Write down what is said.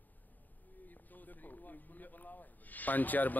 पांच चार।